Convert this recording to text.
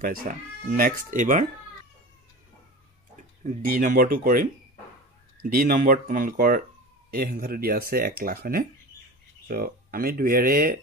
পাইছা। নেক্সট এইবাৰ ডি নম্বৰটো কৰিম। ডি নম্বৰত তোমালোকৰ এই সংখ্যাটো দিয়া আছে 1 লাখ, হয়নে? চ' আমি দুয়েৰে।